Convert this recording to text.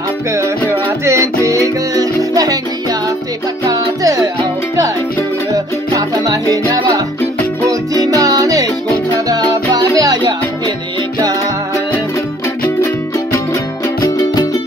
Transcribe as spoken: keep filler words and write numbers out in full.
Abgehört den Tegel, da hängen die A f D-Plakate auf gleich Höhe. Fahrt da mal hin, aber holt die mal nicht runter, da war wär ja illegal.